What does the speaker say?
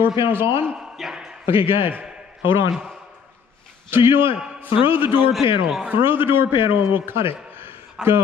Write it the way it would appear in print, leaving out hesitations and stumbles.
Door panel's on? Yeah. Okay, go ahead. Hold on. So you know what? Throw the door panel. Throw the door panel and we'll cut it. Go.